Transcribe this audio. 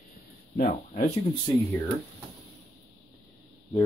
Now, as you can see here, there